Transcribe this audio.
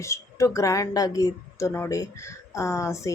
ಎಷ್ಟು ಗ್ರ್ಯಾಂಡಾಗಿ ಇತ್ತು ನೋಡಿ.